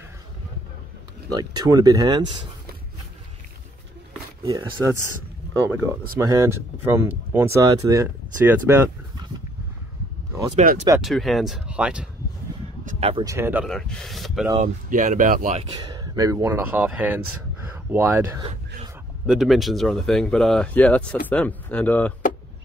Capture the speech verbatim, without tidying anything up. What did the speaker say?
Like two and a bit hands. Yeah, so that's, oh my god, that's my hand from one side to the, so yeah, it's about, oh, it's about, it's about two hands height. It's average hand, I don't know. But um, yeah, and about like maybe one and a half hands wide. The dimensions are on the thing, but uh, yeah, that's, that's them. And uh,